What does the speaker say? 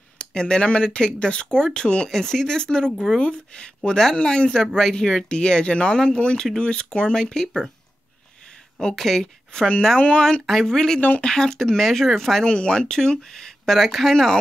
And then I'm going to take the score tool and see this little groove? Well, that lines up right here at the edge. And all I'm going to do is score my paper. Okay, from now on, I really don't have to measure if I don't want to, but I kind of